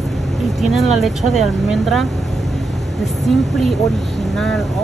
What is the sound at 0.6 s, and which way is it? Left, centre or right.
Speech, centre.